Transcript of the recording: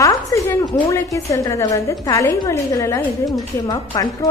Oxygen மூளைக்கு செல்றதை வந்து தலைவலிகளெல்லாம் இது முக்கியமாக கண்ட்ரோல்.